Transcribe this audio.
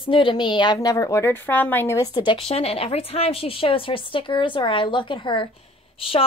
It's new to me. I've never ordered from My Newest Addiction, and every time she shows her stickers or I look at her shop,